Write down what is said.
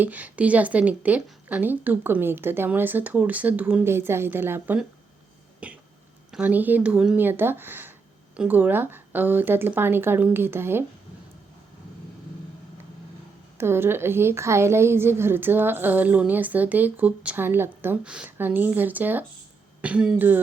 ती जास्त निघते आणि तूप कमी निघतं. त्यामुळे असं थोडंसं धुवून घ्यायचं आहे त्याला आपण. आणि हे धुवून मी आता गोळा त्यातलं पाणी काढून घेत आहे. तर हे खायलाही जे घरचं लोणी असतं ते खूप छान लागतं आणि घरच्या.